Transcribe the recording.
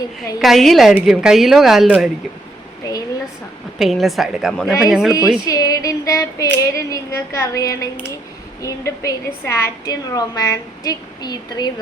കയ്യിലായിരിക്കും, കയ്യിലോ കാലിലോ ആയിരിക്കും. Painless. Painless ആയി എടുക്കാൻ പോകുന്നത്. അപ്പം ഞങ്ങൾ പോയി. ഷെയ്ഡിന്റെ പേര് നിങ്ങൾക്ക് അറിയണമെങ്കിൽ ഇതിന്റെ പേര് satin romantic P3.